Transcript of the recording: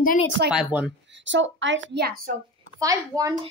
Then it's like 5-1. So 5-1.